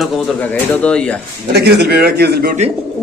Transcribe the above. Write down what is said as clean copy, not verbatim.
কবুতর কাকা, এটা তো ইয়া। এটা কি দিলবি, এটা কি দিলবি ওটি?